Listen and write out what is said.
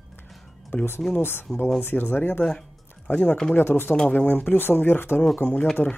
Плюс-минус, балансир заряда. Один аккумулятор устанавливаем плюсом вверх, второй аккумулятор